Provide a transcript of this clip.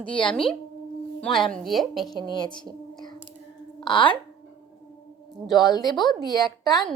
দিয়ে আমি ময়াম দিয়ে মেখে নিয়েছি। আর জল দেব, দিয়ে একটা।